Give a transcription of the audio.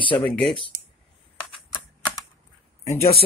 7 gigs. And just